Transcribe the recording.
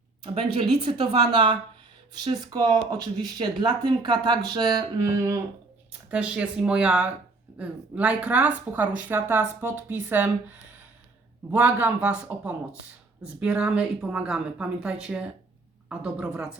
Będzie licytowana. Wszystko oczywiście dla Tymka, także też jest i moja lajkra z Pucharu Świata z podpisem. Błagam Was o pomoc. Zbieramy i pomagamy. Pamiętajcie, a dobro wraca.